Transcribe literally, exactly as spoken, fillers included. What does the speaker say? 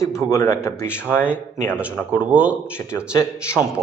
ভূগোলের একটা বিষয় নিয়ে আলোচনা করব, সেটি হচ্ছে সম্পদ।